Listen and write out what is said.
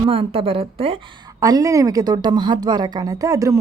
ಅಂತ ಬರುತ್ತೆ. ಅಲ್ಲಿ ನಿಮಗೆ ದೊಡ್ಡ ಮಹಾದ್ವಾರ ಕಾಣುತ್ತೆ. ಅದ್ರ.